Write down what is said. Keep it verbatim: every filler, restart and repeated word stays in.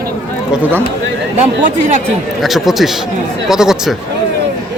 কত দাম? দাম পঁচিশ রাখছি। একশো পঁচিশ। কত করছে?